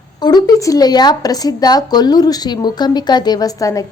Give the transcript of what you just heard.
ಉಡುಪಿ ಜಿಲ್ಲೆಯ ಪ್ರಸಿದ್ಧ ಕೊಲ್ಲೂರು ಶ್ರೀ ಮೂಕಾಂಬಿಕಾ ದೇವಸ್ಥಾನಕ್ಕೆ.